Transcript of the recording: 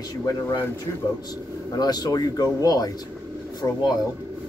You went around two boats and I saw you go wide for a while.